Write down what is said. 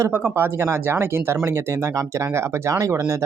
ஒரு பக்கம் பார்த்தீங்கன்னா ஜானகியும் தர்மலிங்கத்தையும் தான் காமிக்கிறாங்க. அப்போ ஜானகி உடனே.